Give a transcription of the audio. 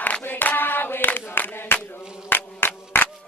Agbega woe zɔ ne mi lo.